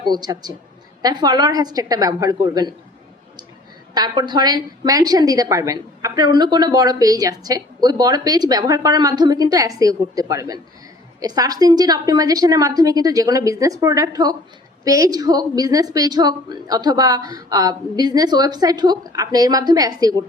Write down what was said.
পৌঁছাচ্ছে। তাই ফলোয়ার হ্যাশট্যাগটা ব্যবহার করবেন। তারপর ধরেন মেনশন দিতে পারবেন। আপনার অন্য কোনো বড় পেজ আছে, ওই বড় পেজ ব্যবহার করার মাধ্যমে কিন্তু এসইও করতে পারবেন। সার্চ ইঞ্জিন অপটিমাইজেশনের মাধ্যমে কিন্তু যে কোনো বিজনেস প্রোডাক্ট হোক, পেজ হোক, বিজনেস পেজ হোক অথবা বিজনেস ওয়েবসাইট হোক, আপনি এর মাধ্যমে এসইও করতে।